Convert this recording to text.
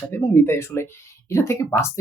সাথে, এবং নিতাই আসলে এটা থেকে বাঁচতে।